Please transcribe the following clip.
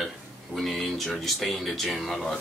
When you're injured, you stay in the gym a lot.